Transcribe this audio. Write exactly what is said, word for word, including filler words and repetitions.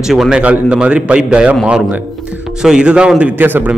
ஒன்னே கால் இந்த மாதிரி பைப் டயா மாறுங்க. ஸோ இதுதான் வந்து வித்தியாசப்படும்.